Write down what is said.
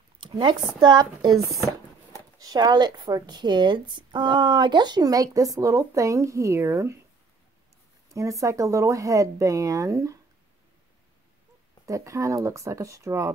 Next up is Charlotte for Kids. I guess you make this little thing here. And it's like a little headband that kind of looks like a straw.